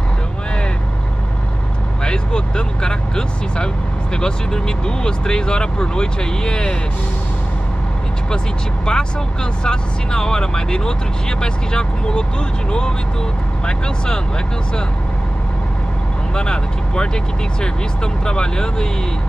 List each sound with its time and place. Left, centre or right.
2.0 s vehicle: centre
4.2 s speech: centre
8.8 s speech: centre
13.7 s speech: centre
16.3 s speech: centre